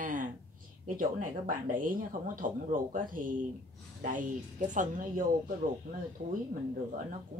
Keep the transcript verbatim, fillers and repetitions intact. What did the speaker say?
À, cái chỗ này các bạn để ý nhé, không có thủng ruột á thì đầy cái phân nó vô cái ruột nó thúi, mình rửa nó cũng.